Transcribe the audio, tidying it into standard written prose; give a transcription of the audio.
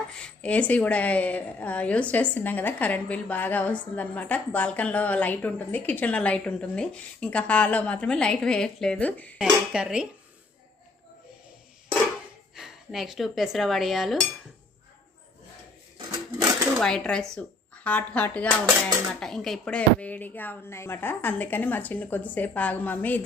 AC కూడా use చేస్తున్నాం కదా, కరెంట్ బిల్ బాగా వస్తుందన్నమాట. బాల్కన్లో లైట్ ఉంటుంది, కిచెన్లో లైట్ ఉంటుంది, ఇంకా హాల్లో మాత్రమే లైట్ వేయట్లేదు. కర్రీ, నెక్స్ట్ పెసర వడియాలు, next white rice. Hot హాట్గా ఉన్నాయన్నమాట. ఇంకా ఇప్పుడే వేడిగా ఉన్నాయన్నమాట. అందుకని మా చిన్న కొద్దిసేపు ఆగు మమ్మీ.